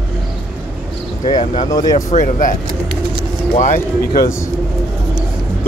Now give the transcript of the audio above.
Okay, and I know they're afraid of that. Why? Because